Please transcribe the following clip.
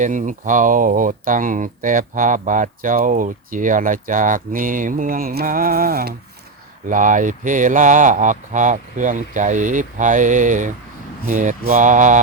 นเขาตั้งแต่พระบาทเจ้าเจียรจากนี้เมืองมา หลายเพลาอาคาเครื่องใจภัย เหตุว่า